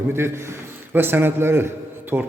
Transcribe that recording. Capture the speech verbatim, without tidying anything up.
Daimidir və sənədləri torpaq.